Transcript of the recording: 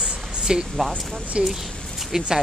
Was man sich in seinem